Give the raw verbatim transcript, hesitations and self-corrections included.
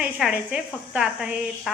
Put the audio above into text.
नाही शाळेचे, फक्त आता हे.